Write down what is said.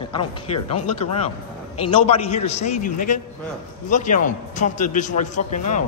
I don't care. Don't look around. Ain't nobody here to save you, nigga. Bruh. You lucky I don't pump this bitch right fucking now.